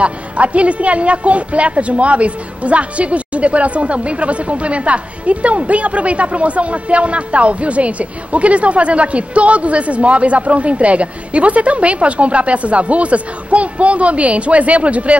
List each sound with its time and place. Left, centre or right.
0.0 s a woman's voice: right